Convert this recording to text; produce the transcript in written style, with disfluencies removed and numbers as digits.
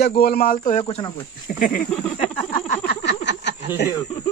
ये गोलमाल तो है कुछ ना कुछ।